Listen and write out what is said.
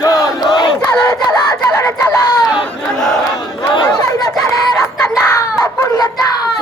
চলো চলো চলো রে চলো, স্বৈরাচারের রাস্তা না পুড়িয়ে দাও।